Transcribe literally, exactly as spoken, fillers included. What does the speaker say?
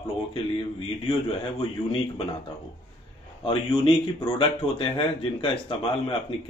लोगों के लिए वीडियो जो है वो यूनिक बनाता हूँ और यूनिक ही प्रोडक्ट होते हैं जिनका इस्तेमाल मैं अपनी।